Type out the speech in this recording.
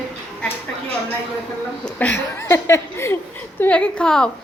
একটা কি অন্যায় করে ফেললাম? তুমি আগে খাও।